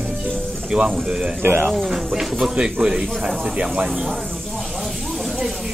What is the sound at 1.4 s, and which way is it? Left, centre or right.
Speech, right.